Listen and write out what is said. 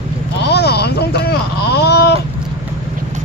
아, 나 안성탕면. 아.